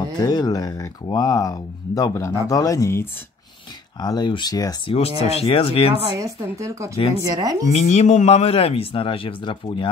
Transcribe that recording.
Motylek, wow. Dobra, na dole nic. Ale już jest, już coś jest, więc... Ciekawa jestem tylko, czy będzie remis? Minimum mamy remis na razie w Zdrapunia.